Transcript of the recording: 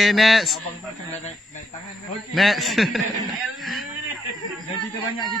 Next. Next. Jangan cerita banyak.